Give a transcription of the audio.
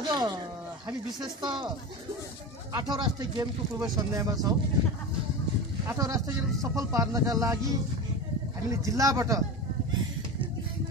आज हामी विशेष त आठौँ राष्ट्रिय गेमको पूर्व सन्ध्यामा छौँ। आठौँ राष्ट्रिय गेम सफल पार्नका लागि हामीले जिल्लाबाट।